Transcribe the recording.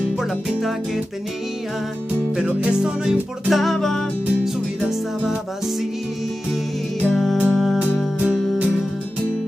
por la pinta que tenía, pero eso no importaba, su vida estaba vacía.